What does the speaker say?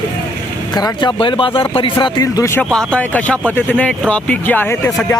कराडच्या बैल बाजार परिसरातील दृश्य पाहताय, कशा पद्धतीने ट्रॉफिक जे आहे ते सध्या.